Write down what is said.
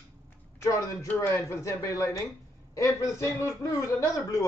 Jonathan Drouin for the Tampa Bay Lightning. And for the St. Louis Blues, another blue